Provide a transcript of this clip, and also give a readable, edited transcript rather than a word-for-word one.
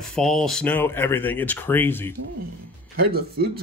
Fall, snow, everything. It's crazy. I heard the food's